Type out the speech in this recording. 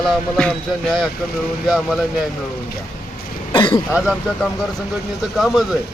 आम्हाला आमच्या न्याय हक्क मिळवून द्या, आम्हाला न्याय मिळवून द्या. आज आमच्या कामगार संघटनेचं कामच आहे.